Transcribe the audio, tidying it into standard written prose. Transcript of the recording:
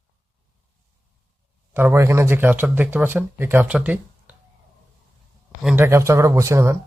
তারপর এখানে যে ক্যাপচার দেখতে পাচ্ছেন, এই ক্যাপচারটি এন্টার ক্যাপচার করে বসিয়ে নেবেন।